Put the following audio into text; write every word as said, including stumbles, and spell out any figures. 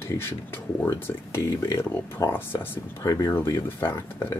Towards game animal processing, primarily in the fact that it